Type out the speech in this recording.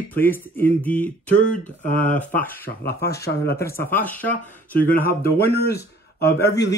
Placed in the third fascia, la terza fascia. So you're going to have the winners of every